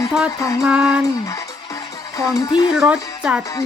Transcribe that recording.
ทอดของมัน ของที่รสจัด